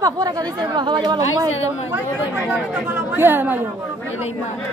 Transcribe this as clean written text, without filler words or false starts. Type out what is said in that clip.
Para afuera que dice que va a llevar los muertos. ¿Quién es mayor? El hermano.